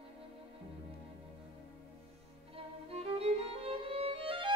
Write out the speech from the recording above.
(no speech)